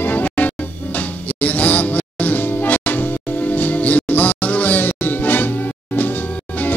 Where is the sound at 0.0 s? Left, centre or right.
Left.